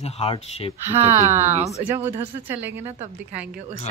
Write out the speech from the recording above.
Heart shape की cutting होगी इसकी। हाँ, जब उधर से चलेंगे ना तब दिखाएंगे उस।